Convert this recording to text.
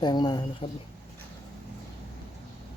ปลงมานะครับ